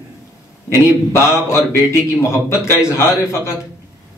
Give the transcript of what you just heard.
यानी बाप और बेटे की मोहब्बत का इजहार है फ़क़त।